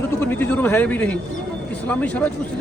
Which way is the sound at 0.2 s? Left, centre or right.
Centre.